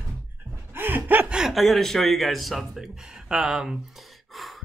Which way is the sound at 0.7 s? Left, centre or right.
Right.